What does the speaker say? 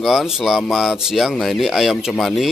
Kawan, selamat siang. Nah, ini ayam cemani.